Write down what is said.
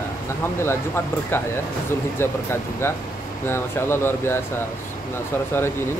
Nah, alhamdulillah Jumat berkah ya, Zulhijjah berkah juga. Nah, Masya Allah luar biasa. Nah, sore-sore gini.